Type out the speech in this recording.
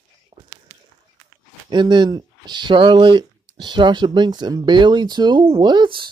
And then Charlotte, Sasha Banks, and Bayley too? What?